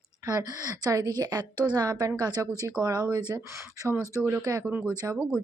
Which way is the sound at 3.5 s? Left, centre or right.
Right.